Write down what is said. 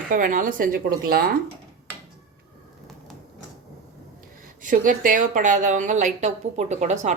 எப்போ வேணாலும் செஞ்சு கொடுக்கலாம். சுகர் தேவைப்படாதவங்க லைட்டாக உப்பு போட்டு கூட சாப்பிட்டு.